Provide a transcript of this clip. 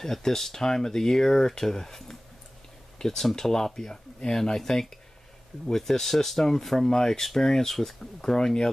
At this time of the year to get some tilapia. And I think with this system, from my experience with growing the